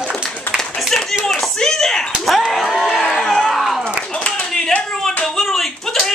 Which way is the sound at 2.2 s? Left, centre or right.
Centre.